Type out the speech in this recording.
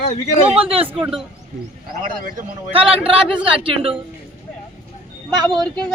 భూములు తీసుకుండు, collector office కట్టిండు. మా ఊరికి.